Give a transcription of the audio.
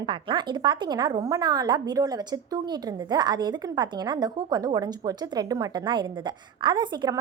பார்க்கலாம். இது பார்த்தீங்கன்னா ரொம்ப நாளாக பீரோவில் வச்சு தூங்கிட்டு இருந்தது. அது எதுக்குன்னு பார்த்தீங்கன்னா அந்த ஹூக் வந்து உடஞ்சி போச்சு, த்ரெட்டு மட்டும்தான் இருந்தது. அதை சீக்கிரமாக.